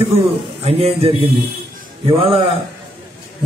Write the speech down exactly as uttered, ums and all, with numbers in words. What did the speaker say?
అన్యాయం జరిగింది. ఇవాళ.